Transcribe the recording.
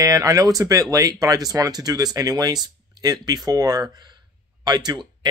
And I know it's a bit late, but I just wanted to do this anyways before I do